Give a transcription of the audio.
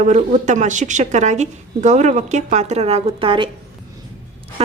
ಅವರು ಉತ್ತಮ ಶಿಕ್ಷಕರಾಗಿ ಗೌರವಕ್ಕೆ ಪಾತ್ರರಾಗುತ್ತಾರೆ.